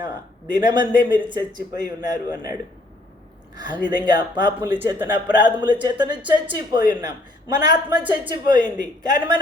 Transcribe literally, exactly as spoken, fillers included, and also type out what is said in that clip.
దినమందే మీరు చచ్చిపోయి ఉన్నారు అన్నాడు. ఆ విధంగా పాపముల చేతన, అపరాధముల చేతను చచ్చిపోయి ఉన్నాం. మన ఆత్మ చచ్చిపోయింది, కానీ మన.